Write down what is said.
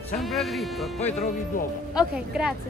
Sempre dritto e poi trovi il Duomo. Ok, grazie.